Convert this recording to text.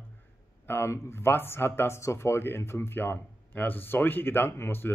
Was hat das zur Folge in 5 Jahren? Ja, also solche Gedanken musst du dir